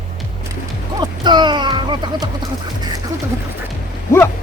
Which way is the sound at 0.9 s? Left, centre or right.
Centre.